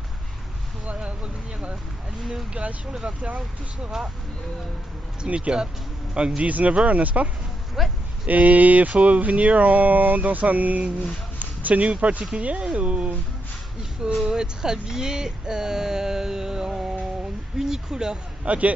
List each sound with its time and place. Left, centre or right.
0.8 s speech: right
5.2 s speech: right
6.4 s speech: right
7.8 s speech: centre
8.3 s speech: right
14.2 s speech: centre